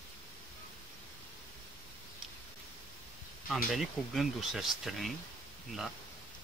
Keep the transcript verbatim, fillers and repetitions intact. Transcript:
Am venit cu gândul să strâng, da?